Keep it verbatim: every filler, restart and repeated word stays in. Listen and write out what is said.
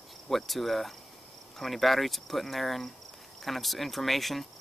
what to, uh, how many batteries to put in there, and kind of information.